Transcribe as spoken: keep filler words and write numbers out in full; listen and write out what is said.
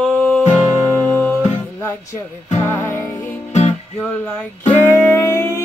You're like cherry pie. You're like cake.